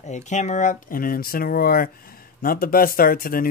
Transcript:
A Camerupt and an Incineroar. Not the best start to the new